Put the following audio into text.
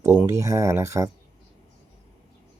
องค์ที่5นะครับ